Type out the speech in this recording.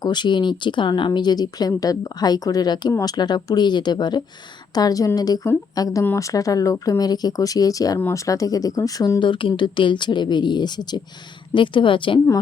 কষিয়ে নিচ্ছি, কারণ আমি যদি ফ্লেমটা হাই করে রাখি মশলাটা পুড়িয়ে যেতে পারে। তার জন্য দেখুন একদম মশলাটা লো ফ্লেমে রেখে কষিয়েছি। আর মশলা থেকে দেখুন সুন্দর কিন্তু তেল ছেড়ে বেরিয়ে এসেছে, দেখতে পাচ্ছেন।